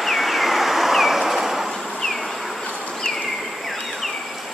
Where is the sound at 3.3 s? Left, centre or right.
Centre.